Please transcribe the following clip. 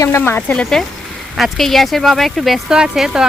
আমরা মা ছেলেতে। আজকে ইয়াসের বাবা একটু ব্যস্ত আছে, তো।